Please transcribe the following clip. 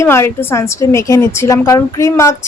আর একটু সানস্ক্রিন মেখে নিচ্ছিলাম, কারণ ক্রিম মাখছি।